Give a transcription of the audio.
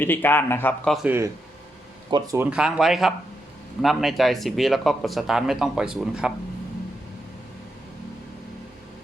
วิธีการนะครับก็คือ กดศูนย์ค้างไว้ครับ นับในใจ 10 วิแล้วก็กดสตาร์ทไม่ต้องปล่อยศูนย์ครับ